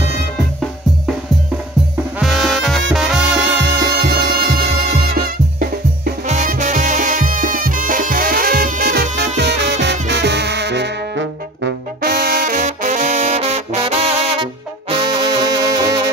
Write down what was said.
(no speech)